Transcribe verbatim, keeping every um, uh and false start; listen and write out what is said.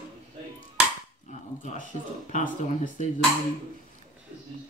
Oh gosh, she's got pasta on her sleeves already.